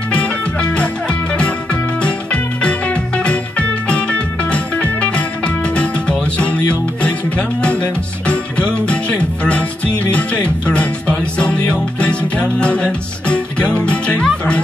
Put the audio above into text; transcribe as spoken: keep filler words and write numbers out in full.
Boys on the old place and camera lens. You go to jail for us, T V jail for us. Boys on the old place and camera lens. You go to jail for us.